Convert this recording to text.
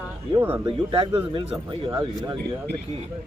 ఏముంది, you tag those mills అమ్మా. You have the key.